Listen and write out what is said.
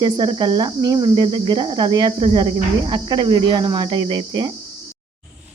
వచ్చేసరికల్లా మేము ఉండే దగ్గర రథయాత్ర జరిగింది. అక్కడ వీడియో అనమాట ఇదైతే.